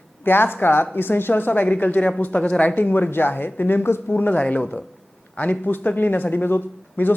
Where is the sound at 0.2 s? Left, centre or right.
Left.